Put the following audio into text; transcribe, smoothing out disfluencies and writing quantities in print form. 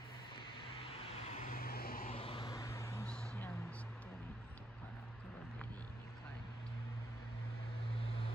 オシアンストリートからクロベリーに帰ると。